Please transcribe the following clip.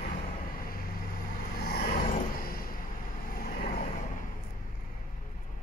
(no speech)